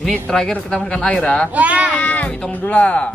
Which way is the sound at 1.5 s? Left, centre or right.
Right.